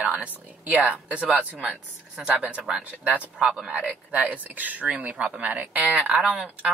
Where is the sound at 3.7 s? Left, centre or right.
Right.